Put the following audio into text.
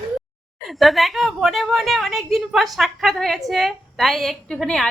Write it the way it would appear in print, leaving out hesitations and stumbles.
তো দেখো বনে বনে অনেকদিন পর সাক্ষাৎ হয়েছে, তাই একটুখানি।